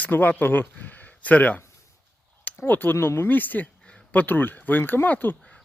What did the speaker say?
Біснуватого царя. От в одному місті патруль воєнкомату.